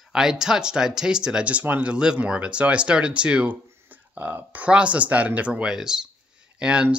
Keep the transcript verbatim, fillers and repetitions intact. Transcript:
I had touched, I had tasted, I just wanted to live more of it. So I started to uh, process that in different ways. And